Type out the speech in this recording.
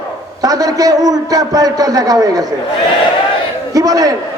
তাদেরকে উল্টা পাল্টা দেখা হয়ে গেছে। কি বলেন?